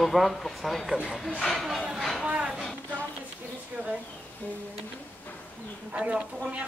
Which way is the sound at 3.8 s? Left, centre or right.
Right.